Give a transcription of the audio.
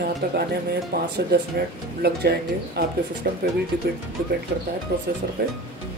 यहाँ तक आने में 5 से 10 मिनट लग जाएंगे। आपके सिस्टम पे भी डिपेंड करता है, प्रोसेसर पे।